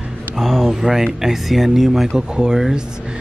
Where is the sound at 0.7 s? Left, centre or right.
Centre.